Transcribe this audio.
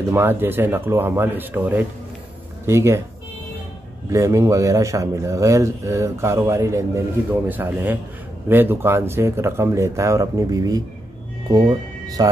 खिदमात जैसे नकलो हमल, स्टोरेज, ठीक है, ब्लेमिंग वगैरह शामिल है। गैर कारोबारी लेन देन की दो मिसालें हैं। वह दुकान से एक रकम लेता है और अपनी बीवी को।